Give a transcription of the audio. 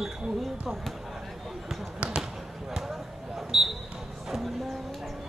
กูตก